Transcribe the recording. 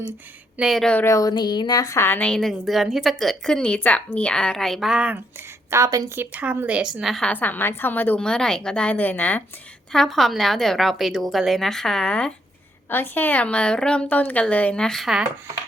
ในเร็วๆนี้นะคะ ใน1เดือนที่จะเกิดขึ้นนี้จะมีอะไรบ้าง ก็เป็นคลิป timeless นะคะ สามารถเข้ามาดูเมื่อไหร่ก็ได้เลยนะ ถ้าพร้อมแล้วเดี๋ยวเราไปดูกันเลยนะคะ โอเค มาเริ่มต้นกันเลยนะคะ